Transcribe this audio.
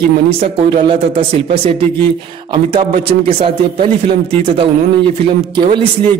कि मनीषा कोइराला तथा शिल्पा शेट्टी की अमिताभ बच्चन के साथ यह पहली फिल्म थी तथा उन्होंने ये फिल्म केवल इसलिए।